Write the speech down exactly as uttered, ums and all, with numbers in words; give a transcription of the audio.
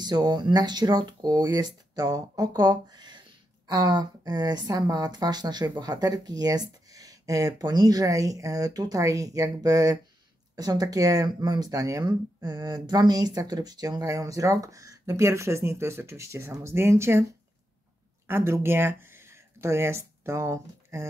Na środku jest to oko, a sama twarz naszej bohaterki jest poniżej. Tutaj jakby są takie, moim zdaniem, dwa miejsca, które przyciągają wzrok. No pierwsze z nich to jest oczywiście samo zdjęcie, a drugie to jest to